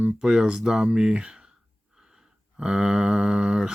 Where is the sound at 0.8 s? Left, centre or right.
Right.